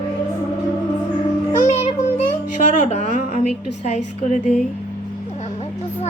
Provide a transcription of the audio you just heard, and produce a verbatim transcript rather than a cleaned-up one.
আমি এরকম দিই। সরো না, আমি একটু সাইজ করে দেই। আমি একটু।